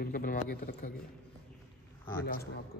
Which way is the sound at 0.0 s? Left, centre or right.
Left.